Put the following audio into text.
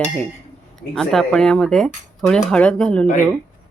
आहे. आता आपण यामध्ये थोडी हळद घालून घेऊ.